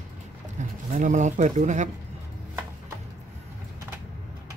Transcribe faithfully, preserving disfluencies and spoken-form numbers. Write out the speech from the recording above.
จากนั้นเรามาลองเปิดดูนะครับ